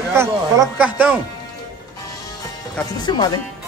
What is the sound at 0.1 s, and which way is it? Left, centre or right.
Speech, centre.